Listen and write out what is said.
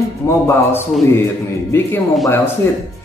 Mobile suit nih, bikin mobile suit.